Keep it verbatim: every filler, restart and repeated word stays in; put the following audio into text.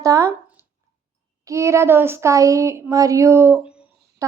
కీర దోసకాయ మరియు.